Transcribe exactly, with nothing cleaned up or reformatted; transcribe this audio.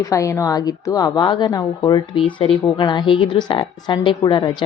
Five ಏನೋ ಆಗಿತ್ತು. ಆವಾಗ ನಾವು ಹೊರಟ್ವಿ, ಸರಿ ಹೋಗೋಣ, ಹೇಗಿದ್ರು ಸಂಡೇ ಕೂಡ ರಜಾ.